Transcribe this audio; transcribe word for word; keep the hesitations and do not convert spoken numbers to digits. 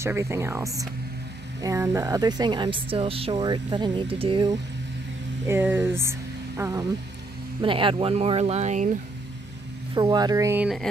Everything else. And the other thing I'm still short that I need to do is um, I'm gonna add one more line for watering.